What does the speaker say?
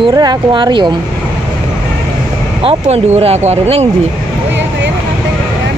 Dhuwure akuarium. Apa dhuwure akuarium neng ndi?